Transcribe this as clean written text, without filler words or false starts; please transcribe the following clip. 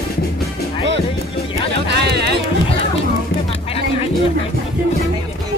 Là những gương mặt tập trung.